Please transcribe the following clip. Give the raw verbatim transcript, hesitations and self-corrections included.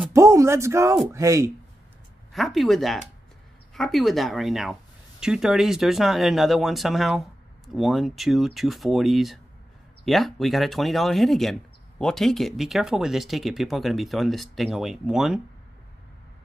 Boom, let's go. Hey, happy with that. Happy with that right now. Two thirties, there's not another one somehow. One, two, two forties. Yeah, we got a twenty dollar hit again. We'll take it. Be careful with this ticket. People are gonna be throwing this thing away. One.